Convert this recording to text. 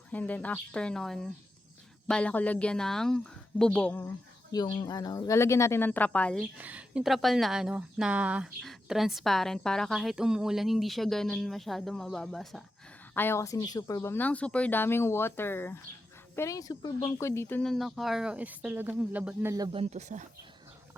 And then after nun, bala ko lagyan ng bubong. Yung ano, lalagyan natin ng trapal. Yung trapal na ano, na transparent para kahit umuulan, hindi siya ganun masyado mababasa. Ayaw kasi ni Superbum ng super daming water. Pero yung Superbum ko dito na naka is talagang laban na laban to sa